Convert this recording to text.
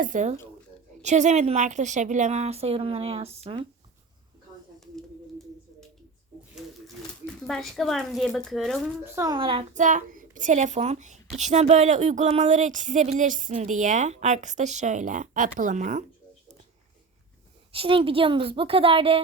Puzzle. Çözemedim arkadaşlar. Bilen varsa yorumlara yazsın. Başka var mı diye bakıyorum. Son olarak da bir telefon. İçine böyle uygulamaları çizebilirsin diye. Arkası da şöyle. Apple ama. Şimdi videomuz bu kadardı.